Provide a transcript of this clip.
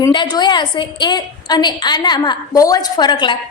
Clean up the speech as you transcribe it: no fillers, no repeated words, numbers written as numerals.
ભીંડા જોયા હશે એ અને આનામાં બહુ જ ફરક લાગતો.